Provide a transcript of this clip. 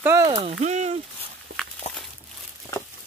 Kơ.